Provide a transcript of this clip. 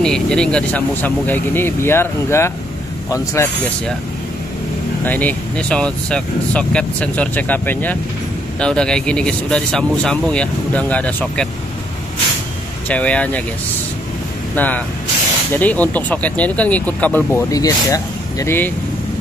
Jadi nggak disambung-sambung kayak gini biar nggak konslet guys ya. Nah ini soket sensor CKP nya. Nah udah kayak gini guys, udah disambung-sambung ya, udah nggak ada soket CWA nya guys. Nah jadi untuk soketnya ini kan ngikut kabel body guys ya. Jadi